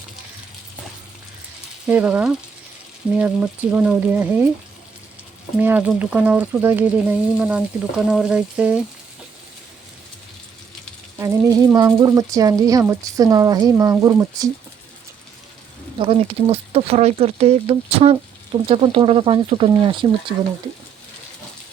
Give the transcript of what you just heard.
हे बघा, मी आज मच्छी बनवली आहे. मी अजून दुकानावर सुद्धा गेले नाही, मला आणखी दुकानावर जायचं आहे. आणि मी ही मांगूर मच्छी आणली. ह्या मच्छीचं नाव आहे मांगूर मच्छी. बघा, मी किती मस्त फ्राय करते, एकदम छान. तुमच्या पण तोंडाला पाणी सुटून मी अशी मच्छी बनवते.